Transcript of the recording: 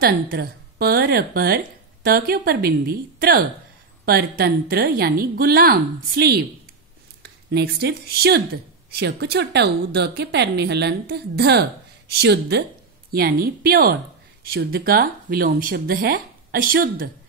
पर त के ऊपर बिंदी त्र, परतंत्र यानी गुलाम, slave. Next is शुद्ध, श को छोटा उ, the के पैर में हलंत ध, शुद्ध यानी प्योर। शुद्ध का विलोम शब्द है अशुद्ध।